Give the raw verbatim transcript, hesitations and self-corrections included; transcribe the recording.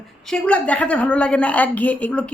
সেগুলো আর দেখাতে ভালো লাগে না, একঘেয়ে এগুলো।